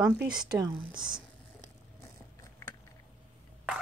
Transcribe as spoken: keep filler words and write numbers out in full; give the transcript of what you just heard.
Bumpy stones.